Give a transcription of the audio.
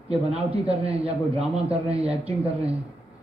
कि बनावटी कर रहे हैं या कोई ड्रामा कर रहे हैं या एक्टिंग कर रहे हैं।